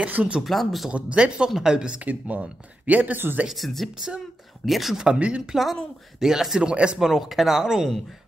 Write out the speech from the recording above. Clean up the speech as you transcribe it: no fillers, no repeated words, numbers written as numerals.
Jetzt schon zu planen, du bist doch selbst noch ein halbes Kind, Mann. Wie alt bist du, 16, 17? Und jetzt schon Familienplanung? Digga, lass dir doch erstmal noch, keine Ahnung,